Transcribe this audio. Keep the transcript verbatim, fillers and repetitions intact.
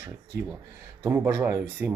Тіло. Тому бажаю всім.